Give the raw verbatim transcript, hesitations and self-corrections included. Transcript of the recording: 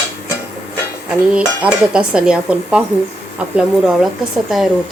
आणि अर्धा तासाने आपण पाहू आपला मोरावळा कसा तयार होतो.